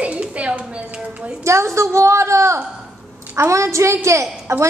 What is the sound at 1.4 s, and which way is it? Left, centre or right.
A woman's voice, right.